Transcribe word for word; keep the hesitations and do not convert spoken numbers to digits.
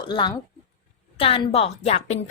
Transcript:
หลัง การบอกอยากเป็น